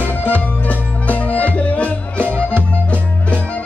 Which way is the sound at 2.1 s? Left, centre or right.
Right.